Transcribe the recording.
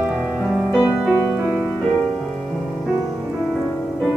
(no speech)